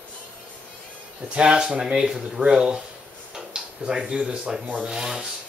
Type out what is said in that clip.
attachment I made for the drill, because I do this like more than once.